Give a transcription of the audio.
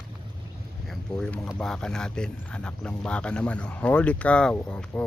Yan po yung mga baka natin. Anak ng baka naman, oh. Holy cow. Opo.